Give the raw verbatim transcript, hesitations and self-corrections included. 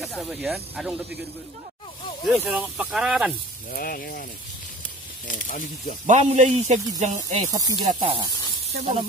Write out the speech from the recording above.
Sabahian, adong dapi gaduh-gaduh. Eh, senang pakaratan. Ya, gimana? Eh, kami gijang. Ba mulai sa gijang eh sa pinggir. Karena.